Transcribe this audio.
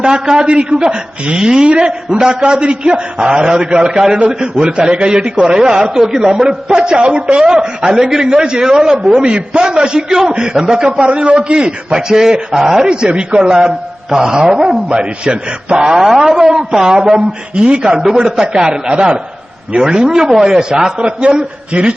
ഉണ്ടാക്കാതിരിക്കുക, തീരെ ഉണ്ടാക്കാതിരിക്കുക. ആരാത് കേൾക്കാനുള്ളത്? ഒരു തലേ കൈയ്യട്ടി കുറെ ആർത്തു നോക്കി, നമ്മളിപ്പ ചാവൂട്ടോ, അല്ലെങ്കിൽ ഇങ്ങനെ ചെയ്തോളാം ഭൂമി ഇപ്പൊ നശിക്കും എന്നൊക്കെ പറഞ്ഞു നോക്കി. പക്ഷേ ആര് ചെവിക്കൊള്ളാൻ? പാവം മനുഷ്യൻ, പാവം പാവം ഈ കണ്ടുപിടുത്തക്കാരൻ. അതാണ് ഞൊളിഞ്ഞുപോയ ശാസ്ത്രജ്ഞൻ.